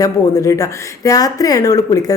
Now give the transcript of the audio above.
പോകുന്നുണ്ട് കേട്ടോ. രാത്രിയാണ് അവൾ കുളിക്കാൻ.